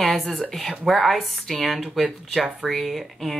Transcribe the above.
Is where I stand with Jeffree.